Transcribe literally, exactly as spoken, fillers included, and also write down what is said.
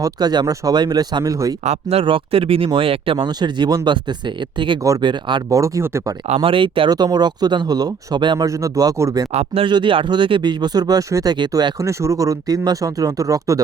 মহৎ কাজে আমরা সবাই মিলে সামিল হই। আপনার রক্তের বিনিময়ে একটা মানুষের জীবন বাঁচতেছে, এর থেকে গর্বের আর বড় কি হতে পারে? আমার এই তেরোতম রক্তদান হলো, সবাই আমার জন্য দোয়া করবেন। আপনার যদি আঠারো থেকে বিশ বছর বয়স হয়ে থাকে তো এখনই শুরু করুন তিন মাস অন্তর অন্তর রক্ত দেওয়া।